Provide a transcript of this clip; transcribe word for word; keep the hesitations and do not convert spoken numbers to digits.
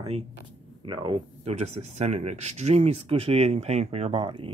No, they'll just send an extremely excruciating pain for your body.